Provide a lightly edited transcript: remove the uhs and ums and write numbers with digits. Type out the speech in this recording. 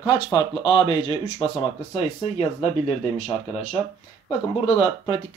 Kaç farklı ABC 3 basamaklı sayısı yazılabilir demiş arkadaşlar. Bakın burada da pratik.